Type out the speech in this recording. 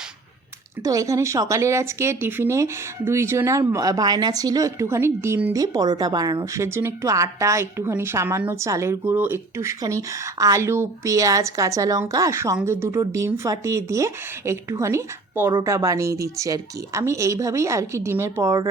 তো এখানে সকালের আজকে টিফিনে দুইজনার বায়না ছিল একটুখানি ডিম দিয়ে পরোটা বানানো। সেজন্য একটু আটা, একটুখানি সামান্য চালের গুঁড়ো, একটুখানি আলু, পেঁয়াজ, কাঁচা লঙ্কা আর সঙ্গে দুটো ডিম ফাটিয়ে দিয়ে একটুখানি পরোটা বানিয়ে দিচ্ছি আর কি। আমি এইভাবেই আর কি ডিমের পরোটা।